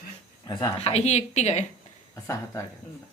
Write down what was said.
असा हात. ही एकटी काय? असा हाता.